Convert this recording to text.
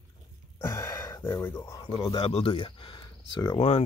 There we go. A little dab will do you. So we got 1,